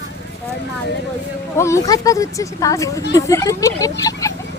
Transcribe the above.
ও মুখ হাত পা ধুচ্ছে সে তাড়াতাড়ি।